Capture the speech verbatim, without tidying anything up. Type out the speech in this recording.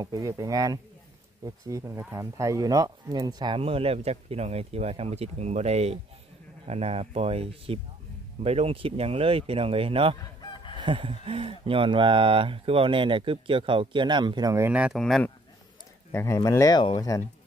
ไปเวียกไปงาน เอฟ ซี เพิ่นก็ถามไทยอยู่เนาะแม่นสามมื้อแล้วจักพี่น้องเอ้ยที่ว่าทางบ่จิตเองบ่ได้ อันน่ะปล่อยคลิป บ่ลงคลิปหยังเลยพี่น้องเอ้ยเนาะ ย้อนว่าคือเว้าแน่เนี่ยคือเกี่ยวข้าวเกี่ยวน้ำพี่น้องเอ้ยหน้าตรงนั้น อยากให้มันแล้วว่าซั่น